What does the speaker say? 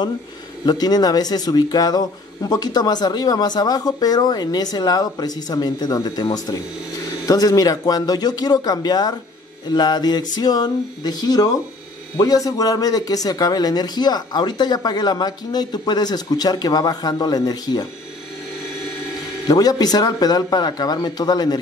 Lo tienen a veces ubicado un poquito más arriba, más abajo, pero en ese lado precisamente donde te mostré. Entonces mira, cuando yo quiero cambiar la dirección de giro, voy a asegurarme de que se acabe la energía. Ahorita ya apagué la máquina y tú puedes escuchar que va bajando la energía. Le voy a pisar al pedal para acabarme toda la energía.